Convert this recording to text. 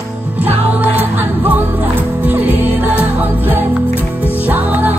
Glaube an Wunder, Liebe und Glück. Schau.